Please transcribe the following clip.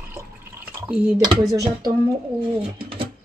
E depois eu já tomo o.